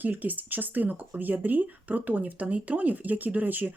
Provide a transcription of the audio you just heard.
Кількість частинок в ядрі, протонів та нейтронів, які, до речі,